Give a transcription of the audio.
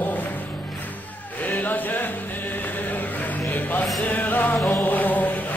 È la ghjente chì passeranu.